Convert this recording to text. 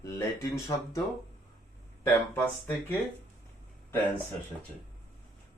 Latin শব্দ tempus থেকে tense এসেছে।